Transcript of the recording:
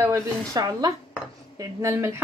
التوابل ان شاء الله. عندنا الملحة.